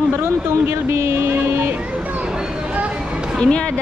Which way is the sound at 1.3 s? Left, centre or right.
Right.